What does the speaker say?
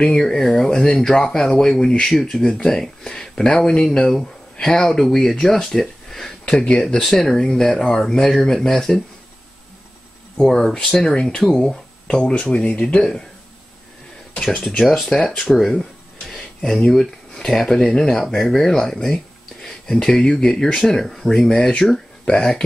Your arrow and then drop out of the way when you shoot is a good thing. But now we need to know how do we adjust it to get the centering that our measurement method or our centering tool told us we need to do. Just adjust that screw, and you would tap it in and out very, very lightly until you get your center. Remeasure back.